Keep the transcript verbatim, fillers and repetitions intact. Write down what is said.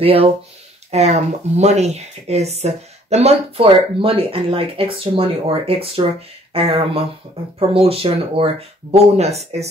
Bill. Um, money is uh, the month for money and like extra money or extra um, promotion or bonus is.